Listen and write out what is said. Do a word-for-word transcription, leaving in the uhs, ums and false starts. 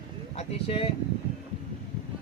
अतिशय.